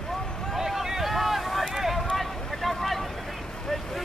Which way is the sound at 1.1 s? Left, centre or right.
Centre.